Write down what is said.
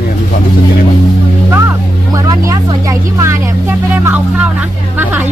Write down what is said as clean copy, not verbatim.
เนี่ยมีความรู้สึกยังไงบ้าง ก็เหมือนวันนี้ส่วนใหญ่ที่มาเนี่ยแทบไม่ได้มาเอาข้าวนะ มาหา